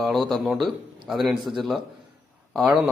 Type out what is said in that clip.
അളവ് തന്നുകൊണ്ട് അതിനനുസരിച്ചുള്ള ആഴം.